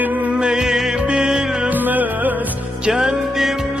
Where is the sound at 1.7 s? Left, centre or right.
Right.